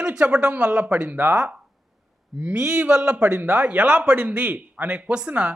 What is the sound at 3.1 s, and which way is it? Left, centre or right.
Speech, right.